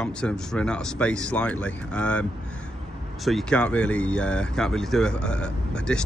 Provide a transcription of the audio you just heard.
I'm just running out of space slightly, so you can't really do a disc.